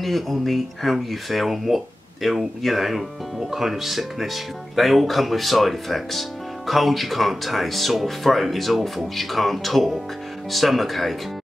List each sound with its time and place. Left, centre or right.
0.0 s speech: centre